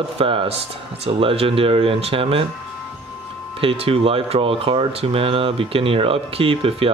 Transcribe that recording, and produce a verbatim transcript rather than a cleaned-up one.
Bloodfast. That's a legendary enchantment. Pay two life, draw a card, two mana, beginning your upkeep. If you